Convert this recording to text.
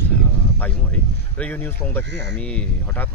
पायौँ है। र यो न्युज पाउँदाखेरि हामी हठात।